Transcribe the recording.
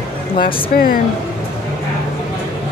Last spin.